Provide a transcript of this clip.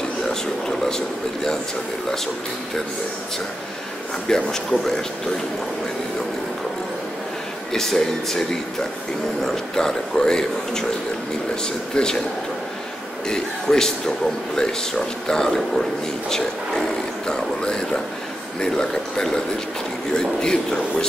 Sotto la sorveglianza della sovrintendenza abbiamo scoperto il nome di Domenico Viola. Essa è inserita in un altare coevo, cioè del 1700, e questo complesso, altare, cornice e tavola, era nella cappella del Trivio, e dietro questo